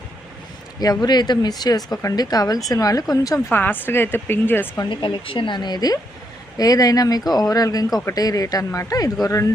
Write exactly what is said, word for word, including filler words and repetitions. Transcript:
ఎవరు అయితే మిస్ చేసుకోకండి. కావాల్సిన వాళ్ళు కొంచెం ఫాస్ట్గా అయితే పింగ్ చేసుకోండి. కలెక్షన్ అనేది ఏదైనా మీకు ఓవరాల్గా ఇంకా ఒకటే రేట్ అనమాట. ఇదిగో రెండు.